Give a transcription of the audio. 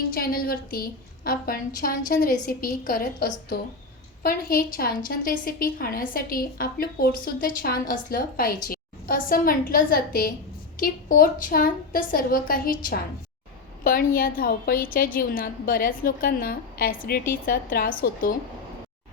चॅनलवरती आपण छान छान रेसिपी करत असतो, पण हे छान छान रेसिपी खाण्यासाठी आपलं पोटसुद्धा छान असलं पाहिजे. असं म्हटलं जाते की पोट छान तर सर्व काही छान. पण या धावपळीच्या जीवनात बऱ्याच लोकांना ॲसिडिटीचा त्रास होतो.